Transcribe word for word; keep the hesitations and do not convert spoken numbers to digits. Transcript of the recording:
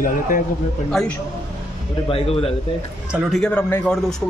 बुला लेते हैं अपने आयुष, अपने भाई को बुला लेते हैं। चलो ठीक है, फिर अपने एक और दोस्त को।